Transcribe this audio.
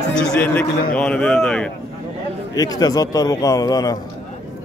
350 yoni bu yerdagi. Ikkita zotdor buqamiz ana.